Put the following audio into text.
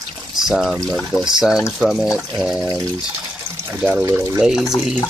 some of the sun from it, and I got a little lazy.